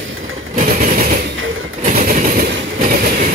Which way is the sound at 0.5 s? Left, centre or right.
Right.